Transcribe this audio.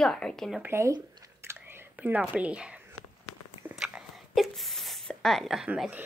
Are gonna play Monopoly. It's I don't know how many.